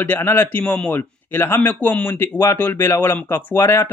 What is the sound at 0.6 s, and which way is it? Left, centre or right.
Speech, centre.